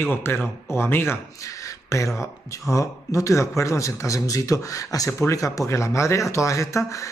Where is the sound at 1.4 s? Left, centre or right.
Left.